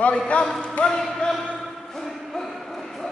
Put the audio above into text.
Robbie, come. Robbie, come.